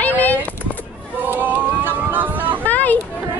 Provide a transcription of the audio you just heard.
Amy. Hi.